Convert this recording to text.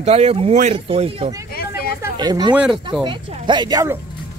Contrario, es muerto esto. Es muerto. ¡Hey, diablo!